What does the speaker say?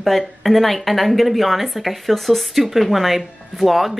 And I'm gonna be honest, like I feel so stupid when I vlog.